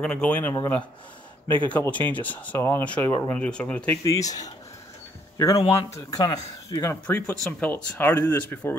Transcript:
We're going to go in and we're going to make a couple changes. So I'm going to show you what we're going to do. So I'm going to take these. You're going to want to you're going to pre-put some pellets. I already did this before.